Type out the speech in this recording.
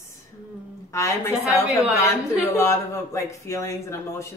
I myself have gone through a lot of like feelings and emotions.